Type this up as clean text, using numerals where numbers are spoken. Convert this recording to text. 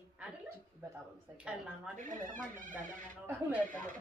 አይደለ? በጣም አመሰግናለሁ። ቀላል ነው አይደለ? ከማንም ጋር ለመኖር። እውነት ነው።